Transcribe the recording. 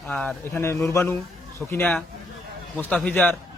আর এখানে নুরবানু, সখিনা, মোস্তাফিজার।